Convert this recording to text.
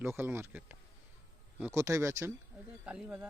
Local market. কোথায় বেচেন? ওই যে কালীবাজার।